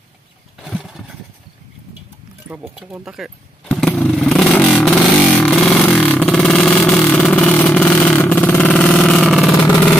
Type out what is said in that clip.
Roboko kontaknya.